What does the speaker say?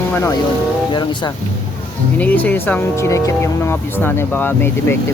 Ano, ayun, merong isa. Iniisa-isang chinecheck yung mga fuse natin, baka may defective.